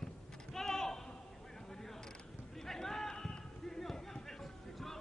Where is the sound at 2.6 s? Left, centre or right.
Centre.